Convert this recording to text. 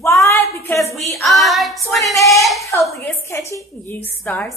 Why? Because we are twinning it. Hopefully it's catchy. You start.